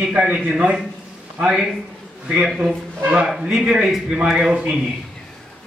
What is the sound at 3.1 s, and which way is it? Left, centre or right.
Speech, centre.